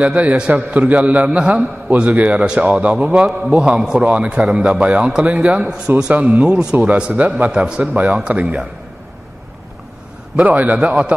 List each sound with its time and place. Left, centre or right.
0.0 s a man's voice: right
6.6 s a man's voice: centre
10.3 s a man's voice: right